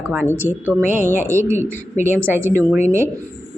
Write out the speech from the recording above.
રાખવાની છે. તો મેં અહીંયા એક મીડિયમ સાઇઝની ડુંગળીને.